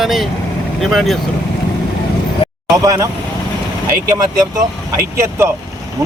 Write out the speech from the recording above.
అని డిమాండ్ చేస్తున్నాం. సోపానం ఐకమత్యంతో, ఐక్యతతో.